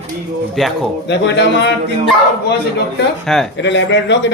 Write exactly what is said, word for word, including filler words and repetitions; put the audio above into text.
দেখো। দেখো, এটা আমার তিন বছর বয়স এই ডগটা। হ্যাঁ। এটা ল্যাব্রাডর ডগ। এটা।